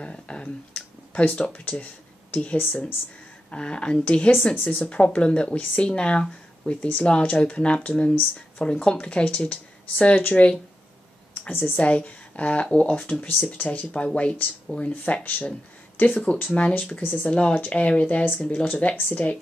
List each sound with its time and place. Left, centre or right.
0.0 s a sound: left
2.3 s speech: left
3.4 s speech: centre
11.5 s a woman's voice: left
11.8 s speech: left
17.0 s speech: left
17.3 s speech: left